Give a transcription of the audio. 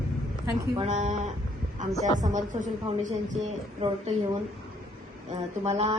Thank you. आपण आमच्या समर्थ social फाउंडेशनचे प्रोडक्ट घेऊन तुम्हाला.